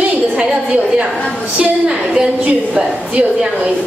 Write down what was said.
所以你的材料只有这样，鲜奶跟菌粉，只有这样而已。